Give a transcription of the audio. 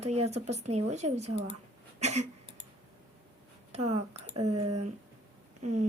То я запасний одяг взяла. Так.